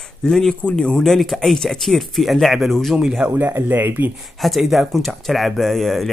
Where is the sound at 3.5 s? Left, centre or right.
Right.